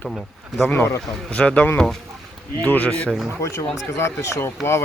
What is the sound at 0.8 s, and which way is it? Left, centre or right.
Speech, left.